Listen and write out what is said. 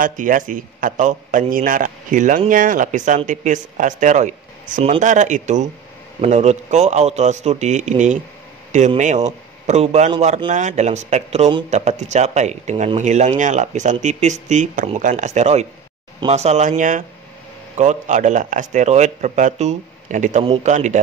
Radiasi atau penyinaran. Hilangnya lapisan tipis asteroid. Sementara itu, menurut co-author studi ini, DeMeo, perubahan warna dalam spektrum dapat dicapai dengan menghilangnya lapisan tipis di permukaan asteroid. Masalahnya, Gold adalah asteroid berbatu yang ditemukan di